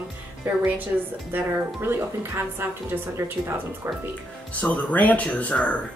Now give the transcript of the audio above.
They're ranches that are really open concept and just under 2,000 square feet. So the ranches are